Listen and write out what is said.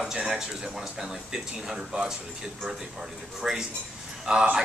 Gen Xers that want to spend like $1,500 for their kid's birthday party. They're crazy. I